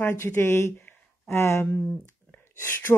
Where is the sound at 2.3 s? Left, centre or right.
Left.